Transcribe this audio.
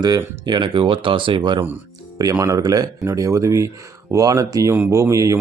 எனக்கு ஒத்தாசை வரும். பிரியமானவர்களே, என்னுடைய உதவி வானத்தையும் பூமியையும்.